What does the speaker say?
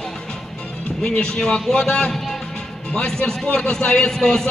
Нынешнего года, мастер спорта Советского